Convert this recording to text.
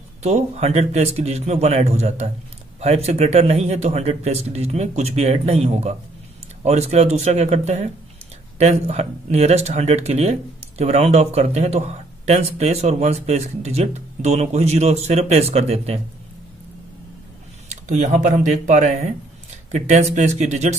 तो 100 प्लेस की डिजिट में 1 ऐड हो जाता है। 5 से ग्रेटर नहीं है तो 100 प्लेस की डिजिट में कुछ भी ऐड नहीं होगा। और इसके अलावा दूसरा क्या करते हैं, 10 नियरेस्ट 100 के लिए जब राउंड ऑफ करते हैं तो टेंस प्लेस और वंस प्लेस की डिजिट दोनों को ही 0 से रिप्लेस कर देते हैं। तो यहाँ पर हम देख पा रहे हैं कि टेंस प्लेस की डिजिट।